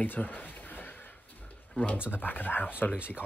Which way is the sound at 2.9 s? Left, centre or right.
Right.